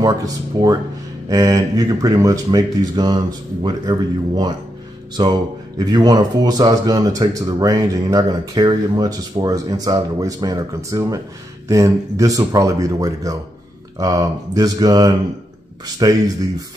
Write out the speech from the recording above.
Market support, and you can pretty much make these guns whatever you want. So if you want a full-size gun to take to the range and you're not going to carry it much as far as inside of the waistband or concealment, then this will probably be the way to go. This gun stays the